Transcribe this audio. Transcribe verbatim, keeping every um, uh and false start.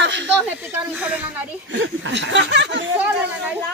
Dos me picaron solo en la nariz. Solo en la nariz.